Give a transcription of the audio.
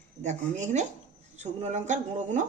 দেখো আমি এখানে শুকনো লঙ্কার গুঁড়োগুলো।